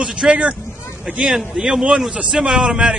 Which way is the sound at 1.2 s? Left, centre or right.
Centre.